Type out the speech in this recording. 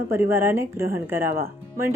परिवाराने ग्रहण करावा.